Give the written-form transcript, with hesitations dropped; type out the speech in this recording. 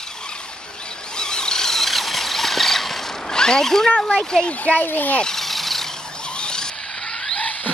And I do not like that he's driving it.